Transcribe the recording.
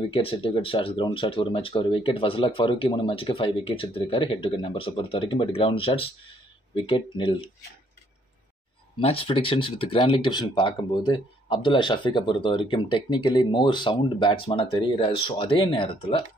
Wickets, head wicket shots, ground shots ஒரு மேட்ச்க்கு ஒரு wicket. Fazalhaq Farooqi 3 மேட்ச்சுக்கு 5 விக்கெட்ஸ் எடுத்திருக்காரு head to head நம்பர்ஸை பொறுத்த வரைக்கும். But ground shots wicket nil. Match predictions with grand league division பார்க்கும்போது அப்துல்லா ஷஃபீக்கை பொறுத்த வரைக்கும் டெக்னிக்கலி மோர் சவுண்ட் பேட்ஸ்மேனாக தெரிகிறார். ஸோ அதே நேரத்தில்